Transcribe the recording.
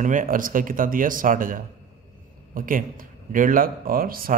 में और इसका कितना दिया 60,000। ओके, 1.5 लाख और 60।